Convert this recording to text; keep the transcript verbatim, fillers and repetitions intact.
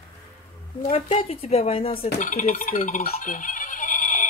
Ну опять у тебя война с этой турецкой игрушкой.